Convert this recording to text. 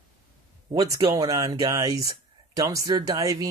What's going on, guys? Dumpster diving.